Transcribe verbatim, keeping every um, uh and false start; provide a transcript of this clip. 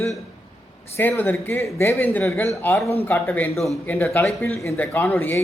சேர்வதற்கு தேவேந்திரர்கள் ஆர்வம் காட்ட வேண்டும் என்ற தலைப்பில் இந்த காணொளியை.